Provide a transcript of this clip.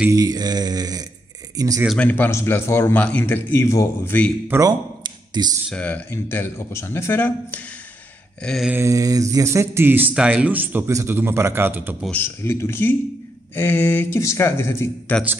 Είναι σχεδιασμένη πάνω στην πλατφόρμα Intel Evo V Pro της Intel, όπως ανέφερα. Διαθέτει stylus, το οποίο θα το δούμε παρακάτω το πώς λειτουργεί, και φυσικά διαθέτει touch.